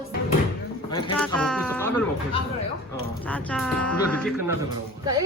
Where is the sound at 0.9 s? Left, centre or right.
Centre.